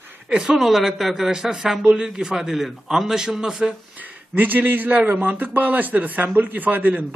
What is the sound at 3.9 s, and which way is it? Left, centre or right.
A man's voice, right.